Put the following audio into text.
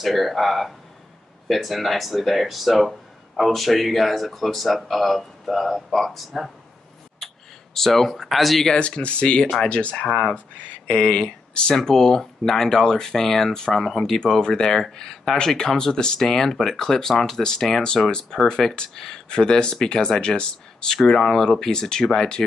Fits in nicely there. So I will show you guys a close-up of the box now. So as you guys can see, I just have a simple $9 fan from Home Depot over there. That actually comes with a stand, but it clips onto the stand, so it's perfect for this because I just screwed on a little piece of 2x2.